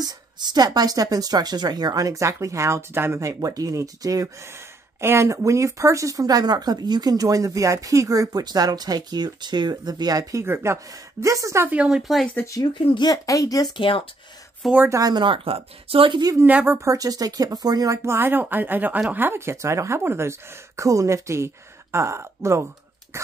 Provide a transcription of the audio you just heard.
Step-by-step instructions right here on exactly how to diamond paint, what do you need to do. And when you've purchased from Diamond Art Club, you can join the VIP group, which that'll take you to the VIP group. Now, this is not the only place that you can get a discount for Diamond Art Club. So like if you've never purchased a kit before and you're like, well, I don't have a kit, so I don't have one of those cool, nifty little